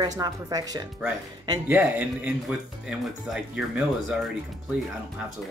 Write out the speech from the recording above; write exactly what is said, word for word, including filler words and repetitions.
Not perfection. Right. And yeah, and, and with and with like your meal is already complete. I don't have to.